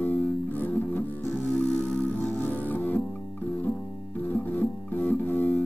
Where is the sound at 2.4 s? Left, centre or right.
Left.